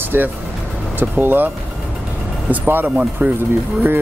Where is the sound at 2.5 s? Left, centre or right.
Right.